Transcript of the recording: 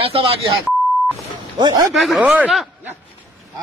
सब आ गया। ओए।